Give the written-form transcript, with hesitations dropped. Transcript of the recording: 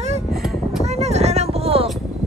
Ay, nasaan ang buhok?